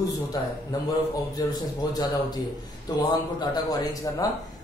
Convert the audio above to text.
होता है, number of observations बहुत ज़्यादा होती है, तो वहाँ हमको डाटा को अरेंज करना।